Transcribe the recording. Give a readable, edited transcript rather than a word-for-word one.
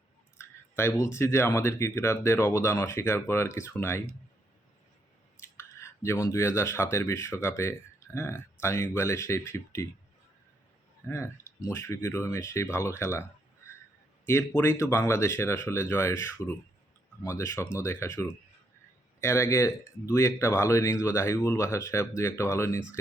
তাই বলছি যে আমাদের ক্রিকেটারদের অবদান অস্বীকার করার কিছু নাই। যেমন 2007-এর বিশ্বকাপে, হ্যাঁ, তামিম ইকবালের সেই 50, হ্যাঁ, মুশফিকুর রহিমের সেই ভালো খেলা, এরপরেই তো বাংলাদেশের আসলে জয়ের শুরু, আমাদের স্বপ্ন দেখা শুরু। এর আগে দুই একটা ভালো ইনিংস, বোধহয় হাবিবুল বাশার সাহেব দুই একটা ভালো ইনিংস।